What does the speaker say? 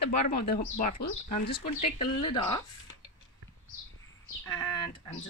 The bottom of the bottle, I'm just going to take the lid off and I'm just